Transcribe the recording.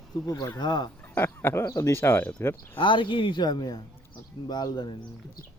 সুপ্রভাত, হ্যাঁ। নেশা হয়। আর কি নিশা মিয়া, আপনি বাল জানেন।